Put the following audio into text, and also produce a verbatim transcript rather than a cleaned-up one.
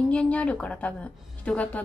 人間にあるから多分人型。